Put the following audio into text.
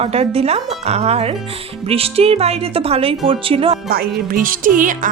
Order দিলাম। আর বৃষ্টির বাইরে তো ভালোই পড়ছিল, বাইরে বৃষ্টি।